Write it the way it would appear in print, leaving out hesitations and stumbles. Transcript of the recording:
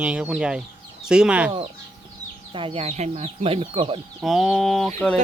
ไงครับคุณยายซื้อมา ก็ตายายให้มาไม่มาก่อน อ๋อ ก็เลย